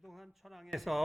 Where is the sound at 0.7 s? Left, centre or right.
Centre.